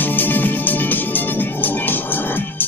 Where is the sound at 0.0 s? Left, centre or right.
Left.